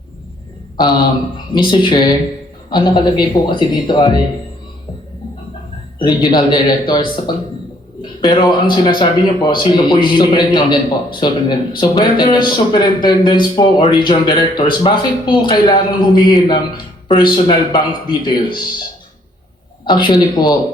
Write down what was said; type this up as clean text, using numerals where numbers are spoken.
Mr. Chair, ang nakalagay po kasi dito ay Regional Director sa pag Pero ang sinasabi niyo po, sino po yung hiningan niyo? Superintendent po. Superintendent. Whether Superintendent po. Superintendents po or regional directors, bakit po kailangan humingi ng personal bank details? Actually po,